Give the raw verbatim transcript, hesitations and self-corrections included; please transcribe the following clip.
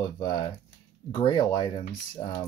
Of uh, Grail items. Um,